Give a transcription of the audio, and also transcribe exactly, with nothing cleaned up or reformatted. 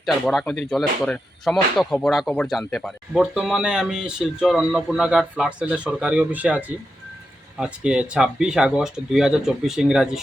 বরাক নদীর জলস্তরের সমস্ত খবরাখবর জানতে পারে। বর্তমানে আমি শিলচর অন্নপূর্ণাঘাট ফ্লাড সেলের সরকারি অফিসে আছি। আজকে ছাব্বিশ আগস্ট দুই হাজার চব্বিশ ইংরাজি।